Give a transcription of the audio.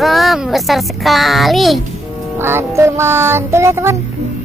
Besar sekali. Mantul-mantul ya teman.